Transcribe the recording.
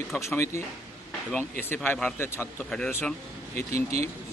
শিক্ষক সমিতি এবং এসএফআই ভারতের ছাত্র ফেডারেশন, এই তিনটি।